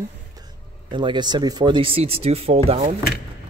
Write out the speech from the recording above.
And like I said before, these seats do fold down.